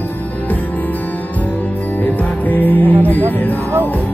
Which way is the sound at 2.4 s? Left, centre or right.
Left.